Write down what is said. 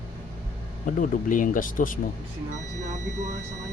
Madudoble yung gastos mo. Sinabi ko nga sa kanya.